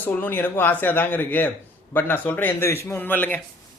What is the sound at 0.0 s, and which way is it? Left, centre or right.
A man's voice, left.